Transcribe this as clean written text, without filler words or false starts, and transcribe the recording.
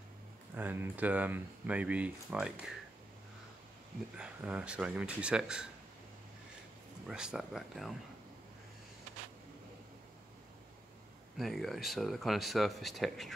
And maybe like, sorry, give me 2 secs. Rest that back down. There you go. So the kind of surface texture.